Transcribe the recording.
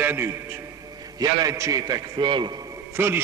Zenűt jelentsétek föl.